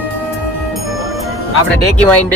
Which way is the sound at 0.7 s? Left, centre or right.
Centre.